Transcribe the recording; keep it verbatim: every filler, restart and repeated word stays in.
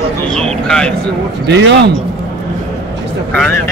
Зур, кайф. Дуюм.